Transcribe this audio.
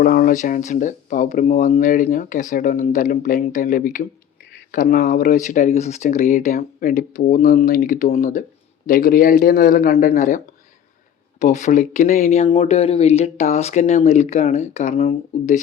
ആവാനുള്ള ചാൻസ് ഉണ്ട്. പാവ് പ്രിമോ വന്നു കഴിഞ്ഞാൽ കെസേഡോന് എന്തായാലും പ്ലേയിങ് ടൈം ലഭിക്കും. കാരണം അവർ വെച്ചിട്ടായിരിക്കും സിസ്റ്റം ക്രിയേറ്റ് ചെയ്യാൻ വേണ്ടി പോകുന്നതെന്ന് എനിക്ക് തോന്നുന്നത്. ഇതായിരിക്കും റിയാലിറ്റി എന്നതെല്ലാം കണ്ടു തന്നെ അറിയാം. അപ്പോൾ ഫ്ലിക്കിന് ഇനി അങ്ങോട്ട് ഒരു വലിയ ടാസ്ക് തന്നെ നിൽക്കുകയാണ്. കാരണം ഉദ്ദേശിച്ച.